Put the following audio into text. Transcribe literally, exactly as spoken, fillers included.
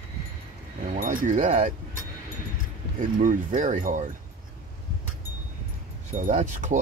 And when I do that, it moves very hard. So that's close.